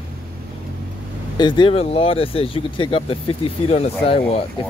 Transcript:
Is there a law that says you could take up to 50 feet on the sidewalk if